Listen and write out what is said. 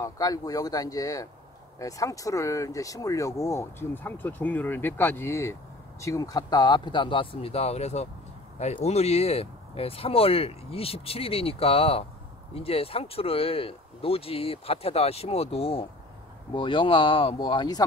깔고 여기다 이제 상추를 이제 심으려고 지금 상추 종류를 몇 가지 지금 갖다 앞에다 놨습니다. 그래서 오늘이 3월 27일이니까 이제 상추를 노지 밭에다 심어도 뭐 영하 뭐 한 2,